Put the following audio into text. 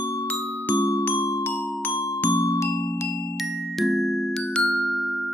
(no speech)